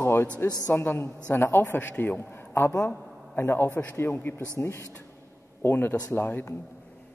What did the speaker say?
Kreuz ist, sondern seine Auferstehung. Aber eine Auferstehung gibt es nicht ohne das Leiden.